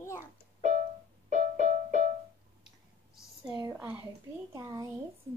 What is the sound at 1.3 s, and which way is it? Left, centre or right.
Music, right.